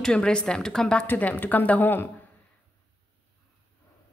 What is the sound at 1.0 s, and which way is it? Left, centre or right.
Speech, left.